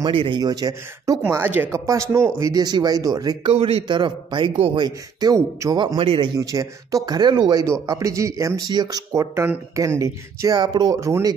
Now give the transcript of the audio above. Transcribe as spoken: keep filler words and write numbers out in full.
મળી રહ્યો છે. ટૂંકમાં આજે કપાસનો વિદેશી વાયદો રિકવરી તરફ ભાગ્યો હોય તેવું જોવા મળી રહ્યું છે. તો ઘરેલું વાયદો આપણી જે MCX cotton candy, જે આપણો રૂની.